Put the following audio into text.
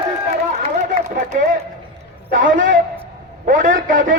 তারা আলাদা থাকে তাহলে বোর্ডের কাজের।